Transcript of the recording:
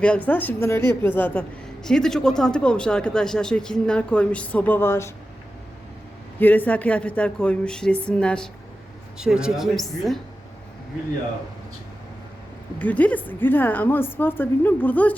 Baksana şimdiden öyle yapıyor zaten. Şey de çok otantik olmuş arkadaşlar. Şöyle kilimler koymuş, soba var. Yöresel kıyafetler koymuş, resimler. Şöyle çekeyim size. Gül yağı. Gül değil, gül ha ama Isparta bilmiyorum. Burada.